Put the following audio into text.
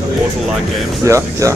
Portal-like games. Yeah.